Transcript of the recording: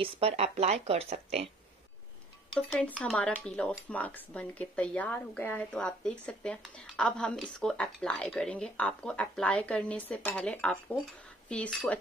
इस पर अप्लाई कर सकते हैं। तो फ्रेंड्स, हमारा पील ऑफ मास्क बन के तैयार हो गया है। तो आप देख सकते हैं। अब हम इसको अप्लाई करेंगे। आपको अप्लाई करने से पहले आपको फेस को